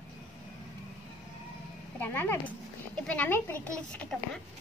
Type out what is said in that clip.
இப்போ நம்ம இப்படி கிழிச்சுக்கிட்டோம்னா.